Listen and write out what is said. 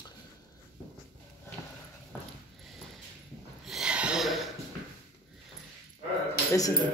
This is the